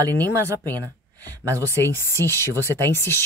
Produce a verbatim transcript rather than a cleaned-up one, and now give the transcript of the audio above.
Nem mais a pena. Mas você insiste, você tá insistindo.